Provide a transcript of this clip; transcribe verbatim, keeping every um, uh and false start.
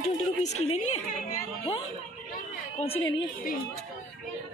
Twenty rupees की लेनी है? हाँ, कौन सी लेनी है? पिंक।